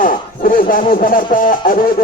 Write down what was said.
Shri Swami Samarth.